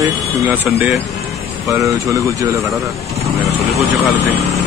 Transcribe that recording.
क्योंकि आज संडे है, पर छोले कुलचे वाला खड़ा था, हमने कहा छोले कुलचे खा लेते हैं।